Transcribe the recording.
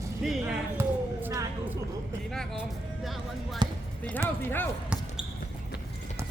นี่ไง ดีมากออม อย่าหวั่นไหว 4 เท่า4 เท่า